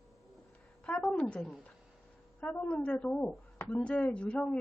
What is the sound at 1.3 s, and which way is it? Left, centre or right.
Speech, centre.